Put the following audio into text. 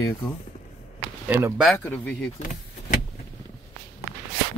Vehicle. In the back of the vehicle,